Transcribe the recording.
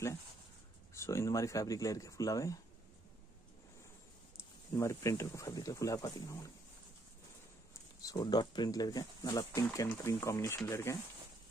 So இந்த மாதிரி ஃபேப்ரிக்கில் இருக்குது ஃபுல்லாகவே. இந்த மாதிரி பிரிண்ட் இருக்கும் ஃபேப்ரிக்கில் ஃபுல்லாக பார்த்தீங்கன்னா உங்களுக்கு. ஸோ டாட் பிரிண்டில் இருக்கேன், நல்லா pink and green காம்பினேஷனில் இருக்கேன்.